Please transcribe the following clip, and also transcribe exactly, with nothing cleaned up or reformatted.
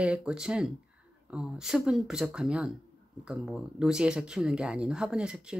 꽃은 어, 수분 부족하면, 그러니까 뭐 노지에서 키우는 게 아닌 화분에서 키우는.